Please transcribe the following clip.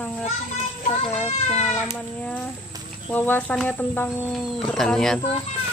Sangat apa ya, pengalamannya, wawasannya tentang bertani Pertanian. Itu.